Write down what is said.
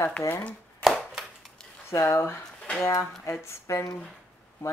Stuff in. So, yeah, it's been